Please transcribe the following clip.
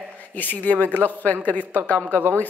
इसीलिए मैं ग्लव्स पहनकर इस पर काम कर रहा हूँ।